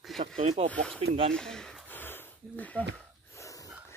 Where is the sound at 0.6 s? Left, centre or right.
Left.